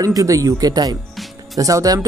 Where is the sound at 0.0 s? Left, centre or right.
Right.